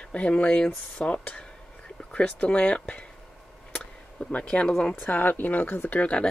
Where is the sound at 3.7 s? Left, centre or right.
Left.